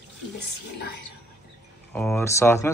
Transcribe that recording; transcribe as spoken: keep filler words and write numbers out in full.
बिस्मिल्लाह। और साथ में।